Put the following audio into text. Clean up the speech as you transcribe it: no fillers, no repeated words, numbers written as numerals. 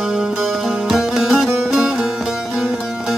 (no speech)